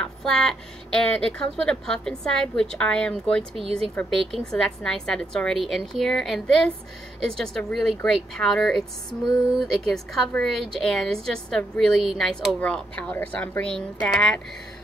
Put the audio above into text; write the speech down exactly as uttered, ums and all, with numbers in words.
Flat, and it comes with a puff inside, which I am going to be using for baking, so that's nice that it's already in here. And this is just a really great powder. It's smooth, it gives coverage, and it's just a really nice overall powder, so I'm bringing that.